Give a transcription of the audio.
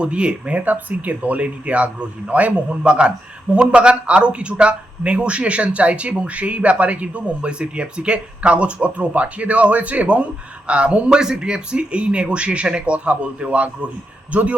দিয়ে মেহতাব সিংকে দলে নিতে আগ্রহী নয় মোহনবাগান। মোহনবাগান আরও কিছুটা নেগোসিয়েশন চাইছে এবং সেই ব্যাপারে কিন্তু মুম্বাই সিটি এফসিকে কাগজপত্র পাঠিয়ে দেওয়া হয়েছে এবং মুম্বাই সিটি এফসি এই নেগোসিয়েশনে কথা বলতেও আগ্রহী। যদিও